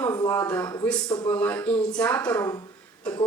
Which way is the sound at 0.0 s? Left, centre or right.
Centre.